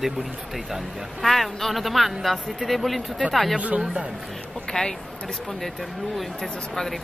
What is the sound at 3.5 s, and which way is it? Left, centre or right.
Speech, right.